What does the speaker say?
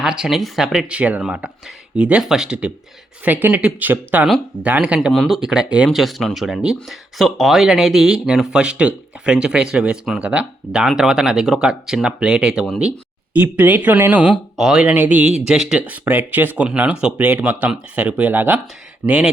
Starch అనేది separate చేయాలన్నమాట. ఇదే first tip. Second tip చెప్తాను, దానికంటే ముందు ఇక్కడ ఏం చేస్తున్నాను చూడండి. సో ఆయిల్ అనేది నేను ఫస్ట్ ఫ్రెంచ్ ఫ్రైస్లో వేసుకున్నాను కదా, దాని తర్వాత నా దగ్గర ఒక చిన్న ప్లేట్ అయితే ఉంది. ఈ ప్లేట్లో నేను ఆయిల్ అనేది జస్ట్ స్ప్రెడ్ చేసుకుంటున్నాను. సో ప్లేట్ మొత్తం సరిపోయేలాగా. నేనైతే.